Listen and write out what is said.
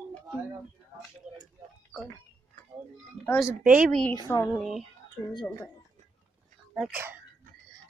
Good. There was a baby from me doing something. Like.